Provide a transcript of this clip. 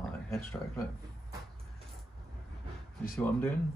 Head stroke, look. You see what I'm doing?